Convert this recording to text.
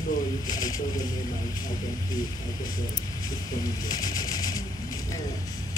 No, if I saw the name, I can see, I can tell it's from India.